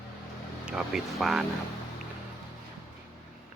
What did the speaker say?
ก็ปิดฝานะครับ